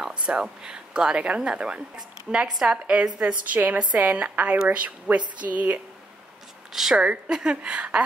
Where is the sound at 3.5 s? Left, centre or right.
Right.